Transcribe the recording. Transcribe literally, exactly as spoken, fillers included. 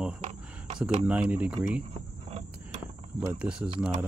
It's a good ninety degree, but this is not.